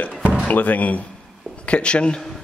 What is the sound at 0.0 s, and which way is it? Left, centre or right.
Music, left.